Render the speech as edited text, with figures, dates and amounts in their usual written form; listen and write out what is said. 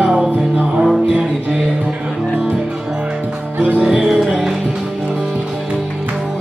Off in the Hart County Jail. 'Cause there ain't.